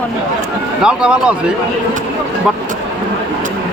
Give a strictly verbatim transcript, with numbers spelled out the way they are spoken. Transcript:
ডালটা ভালো আছে, বাট।